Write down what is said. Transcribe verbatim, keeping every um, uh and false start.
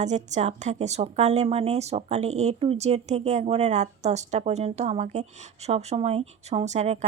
কাজের চাপ থাকে। সকালে মানে সকালে এ টু জেড থেকে একবারে রাত দশটা পর্যন্ত আমাকে সব সময় সংসারের।